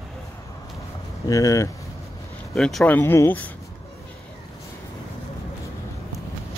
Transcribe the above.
Yeah. Let me try and move.